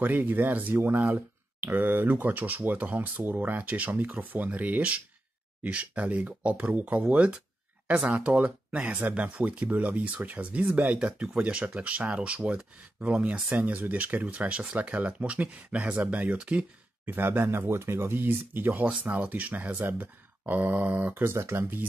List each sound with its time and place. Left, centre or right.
0.0 s speech: right
17.0 s speech: right
21.1 s speech: right